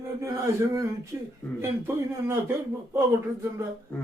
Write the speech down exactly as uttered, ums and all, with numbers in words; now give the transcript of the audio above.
నేను ఆశీర్వదించి నేను పోయినా నా పేరు పోగొట్టుతుండా.